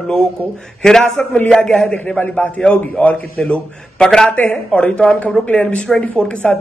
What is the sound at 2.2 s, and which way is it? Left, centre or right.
Speech, left.